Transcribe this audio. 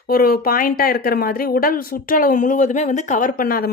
ஒரு பாயிண்ட்டாக இருக்கிற மாதிரி உடல் சுற்றளவு முழுவதுமே வந்து கவர் பண்ணாத.